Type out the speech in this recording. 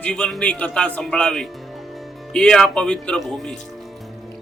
જીવનની કથા સંભળાવી એ આ પવિત્ર ભૂમિ.